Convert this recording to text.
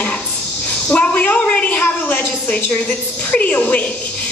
While we already have a legislature that's pretty awake,